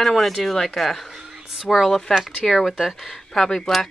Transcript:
I want to do like a swirl effect here with the probably black.